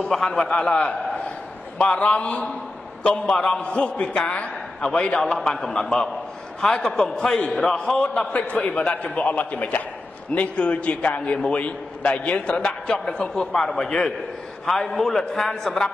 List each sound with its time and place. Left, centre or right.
0.0 s a man's voice: centre; by 3.3 s left
3.3 s a man's voice: centre
3.6 s a man's voice: left
5.2 s a man's voice: centre
8.0 s a man's voice: left
10.5 s a man's voice: left
13.4 s a man's voice: centre
14.7 s a man's voice: centre